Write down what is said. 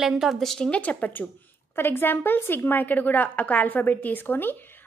Length of the string చెప్పచ్చు. For example sigma ఇక్కడ కూడా ఒక ఆల్ఫాబెట్ తీసుకొని.